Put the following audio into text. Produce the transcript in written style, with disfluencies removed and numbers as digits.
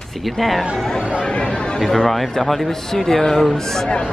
See you there. We've arrived at Hollywood Studios.